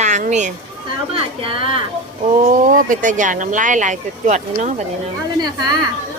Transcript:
างนี่ 20 บาทจ้า โอ้ เป็นตาอยากน้ำลายไหลจวดๆ นี่เนาะ บัดนี้เนาะ เอาเลยเนี่ยค่ะ